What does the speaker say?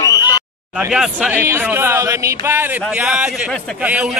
La piazza è prenotata. Dove mi pare, piace, è una.